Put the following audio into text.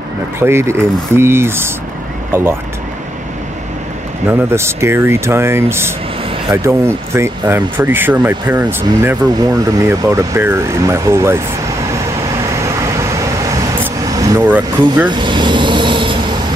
And I played in these a lot. None of the scary times. I'm pretty sure my parents never warned me about a bear in my whole life. Nor a cougar.